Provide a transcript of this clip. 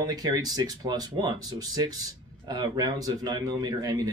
Only carried 6 plus 1, so 6 rounds of 9mm ammunition.